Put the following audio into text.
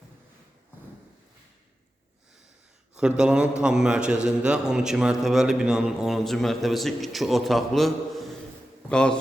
Xırdalanın tam mərkəzində 12 mərtəbəli binanın 10-cu mərtəbəsi 2 otaqlı qaz.